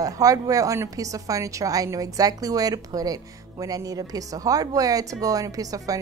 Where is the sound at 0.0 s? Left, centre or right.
Right.